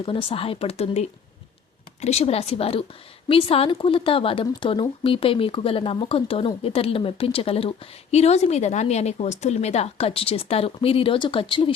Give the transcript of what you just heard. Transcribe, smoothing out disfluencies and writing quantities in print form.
సహాయపడుతుంది. వృషభ రాశి వారు మీ సానుకూలతావాదంతోనూ మీపై మీకు గల నమ్మకంతోనూ ఇతరులను మెప్పించగలరు. ఈ రోజు మీ ధనాన్ని అనేక వస్తువుల మీద ఖర్చు చేస్తారు. మీరు ఈ రోజు ఖర్చుల